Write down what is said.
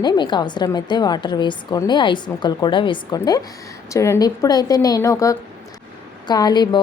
మీకు అవసరమైతే వాటర్ వేసుకోండి, ఐస్ ముక్కలు కూడా వేసుకోండి. చూడండి, ఇప్పుడైతే నేను ఒక ఖాళీ.